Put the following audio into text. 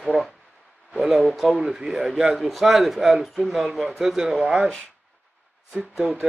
وله قول في إعجاز يخالف أهل السنة والمعتزلة، وعاش 36.